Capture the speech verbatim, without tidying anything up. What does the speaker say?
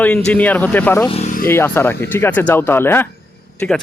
Engineer হতে পারো, এই আশা রাখি। ঠিক আছে, যাও তাহলে। হ্যাঁ, ঠিক আছে।